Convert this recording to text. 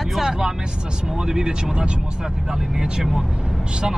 Još 2 meseca smo ovde, vidjet ćemo da ćemo ostajati, da li nećemo. Šta.